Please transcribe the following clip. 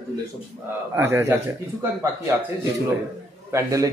এসব আচ্ছা। কিছু কাজ বাকি আছে যেগুলো প্যান্ডেলে।